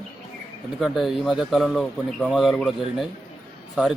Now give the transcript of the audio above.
ఎందుకంటే ఈ మధ్య కాలంలో కొన్ని ప్రమాదాలు కూడా జరిగినాయి. సారి.